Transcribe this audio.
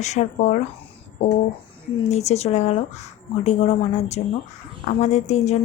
আসার পর ও নিচে চলে গেল ঘটি গরম আনার জন্য। আমাদের তিনজন।